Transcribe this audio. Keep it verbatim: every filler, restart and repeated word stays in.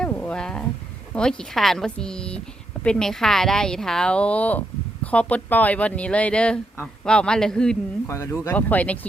ว่าโอ้ยขี้ขานบ่สิมาเป็นแม่ค้าได้เท้า ขอปลดปล่อยวันนี้เลยเด้อ เอ้า เว้ามาเลยหึน คอยก็รู้กัน ว่าข่อยในขี้